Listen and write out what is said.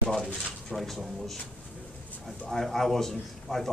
Thought his strike zone was, I wasn't, I thought.